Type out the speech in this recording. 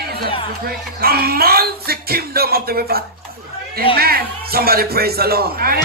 Among the kingdom of the revival. Amen. Somebody praise the Lord.